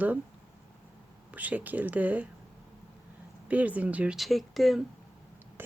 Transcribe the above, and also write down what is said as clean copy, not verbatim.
Bu şekilde bir zincir çektim.